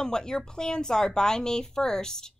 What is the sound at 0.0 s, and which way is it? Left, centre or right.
A woman's voice, centre.